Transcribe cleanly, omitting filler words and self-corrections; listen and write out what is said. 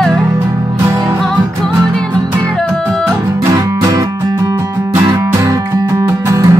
Yeah, I'm caught in the middle.